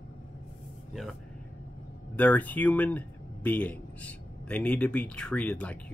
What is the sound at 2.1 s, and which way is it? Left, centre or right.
Speech, centre.